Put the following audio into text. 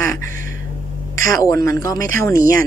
ค่าโอนมันก็ไม่เท่านี้